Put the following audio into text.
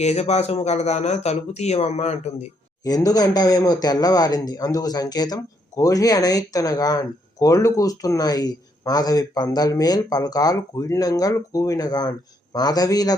కేశపాశము కలదానా తలుపు తీయవమ్మా అంటుంది. ఎందుకంటావేమో తెల్లవారింది. అందుకు సంకేతం కోషి అనైత్తనగాన్ కోళ్లు కూస్తున్నాయి. మాధవి పందల్మేల్ పల్కాల్ కుయిల్నంగల్ కూవినగాన్ మాధవీలత.